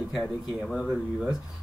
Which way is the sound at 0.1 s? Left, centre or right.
Centre.